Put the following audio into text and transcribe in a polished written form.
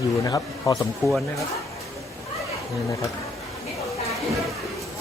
อยู่นะครับ พอสมควรนะครับ นี่นะครับ